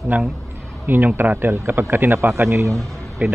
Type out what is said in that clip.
ng inyong throttle kapag tinapakan nyo yung pedal.